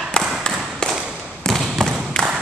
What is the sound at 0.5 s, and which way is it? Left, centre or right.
Tap, centre.